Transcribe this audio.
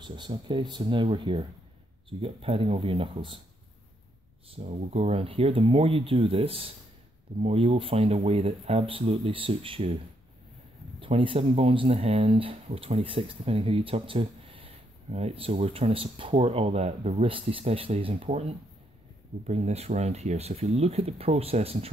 Okay, so now we're here. So you got padding over your knuckles. So we'll go around here. The more you do this, the more you will find a way that absolutely suits you. 27 bones in the hand, or 26 depending who you talk to. All right, so we're trying to support all that. The wrist especially is important. We bring this round here. So if you look at the process and try